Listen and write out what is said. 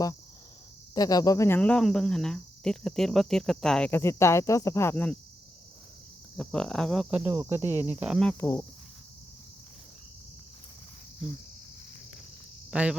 แต่ก็บ่เป็นหยังลองเบิ่งหั้นนะติดก็ติดบ่ติดก็ตายก็สิตายตัวสภาพนั้น ก็พออะโวคาโดก็ดีนี่ก็เอามาปลูก ไป